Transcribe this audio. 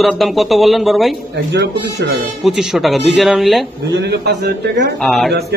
জোড়ার দাম কত বললেন বড় ভাই? এক জোড়া 2500 টাকা। 2500 টাকা। দুই জোড়া নিলে? দুজন নিলে 5000 টাকা। আর আজকে।